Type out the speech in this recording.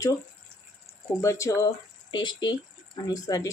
જો, ખૂબ જ ટેસ્ટી અને સ્વાદિષ્ટ.